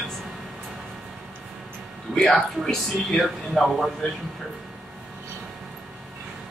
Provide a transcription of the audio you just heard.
Do we actually see it in the organization chart?